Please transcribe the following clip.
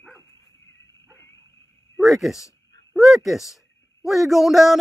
Rickus, Rickus, where you going down